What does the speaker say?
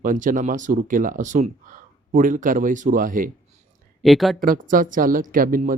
पंचनामा सुरू केला असून पुढील कारवाई सुरू आहे. एका ट्रकचा चालक कॅबिनमध्ये.